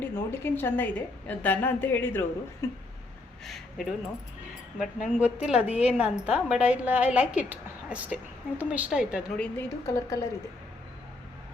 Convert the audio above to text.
ನೋಡಲಿಕ್ಕೆ ಚಂದ ಇದೆ. ದನ ಅಂತ ಹೇಳಿದರು ಅವರು. I don't know, but ನಂಗೆ ಗೊತ್ತಿಲ್ಲ ಅದು ಏನಂತ. But I like it ಅಷ್ಟೇ. ನಂಗೆ ತುಂಬ ಇಷ್ಟ ಆಯಿತು ಅದು. ನೋಡಿ, ಇದು ಕಲರ್ ಕಲರ್ ಇದೆ.